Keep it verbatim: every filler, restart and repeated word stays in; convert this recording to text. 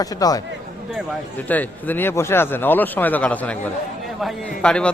সেটা হয় দুটাই শুধু নিয়ে বসে আছেন, অলস সময় তো কাটাচ্ছেন একবারে। পাড়ি।